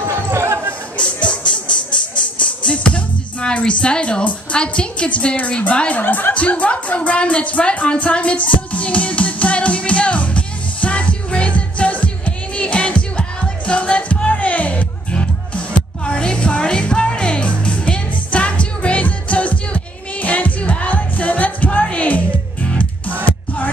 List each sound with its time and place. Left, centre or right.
0.0 s a sound: right
0.9 s music: left
5.8 s speech: left
6.3 s music: left